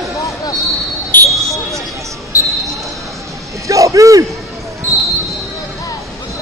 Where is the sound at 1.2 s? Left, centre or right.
Right.